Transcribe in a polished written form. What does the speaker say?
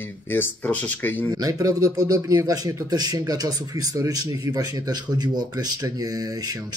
Jest troszeczkę inny. Najprawdopodobniej właśnie to też sięga czasów historycznych i właśnie też chodziło o kleszczenie się.